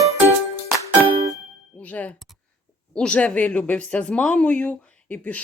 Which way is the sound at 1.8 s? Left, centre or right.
Left.